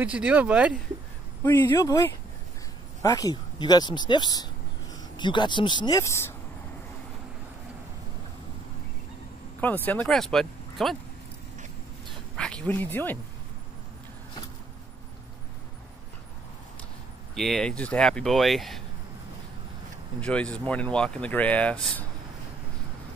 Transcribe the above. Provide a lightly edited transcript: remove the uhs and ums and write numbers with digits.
What you doing, bud? What are you doing, boy? Rocky, you got some sniffs? You got some sniffs? Come on, let's stay on the grass, bud. Come on. Rocky, what are you doing? Yeah, he's just a happy boy. Enjoys his morning walk in the grass.